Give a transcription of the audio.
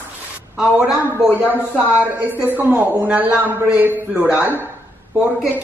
Ahora voy a usar, este es como un alambre floral, porque